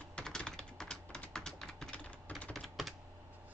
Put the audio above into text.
(no speech)